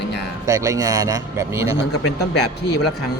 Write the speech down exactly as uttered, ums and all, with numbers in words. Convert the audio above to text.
งา แตกลายงานะ แบบนี้นะครับ เหมือนกับเป็นต้นแบบที่วัดระฆัง